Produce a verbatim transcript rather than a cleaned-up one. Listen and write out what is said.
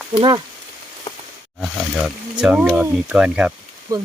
เนาะ เอาดอกสองดอกนี้ก่อนครับ